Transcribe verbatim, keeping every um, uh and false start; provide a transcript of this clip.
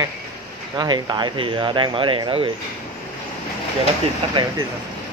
Nó hiện tại thì đang mở đèn đó quý vị. Giờ nó xin tắt đèn nó xin.